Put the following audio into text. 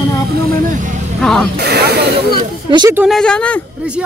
आपने मैंने हाँ ऋषि तूने जाना है? ऋषि।